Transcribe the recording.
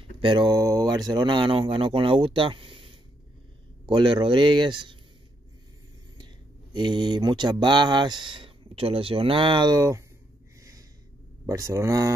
Pero Barcelona ganó con la justa. Gol de Rodríguez. Y muchas bajas, muchos lesionados. Barcelona.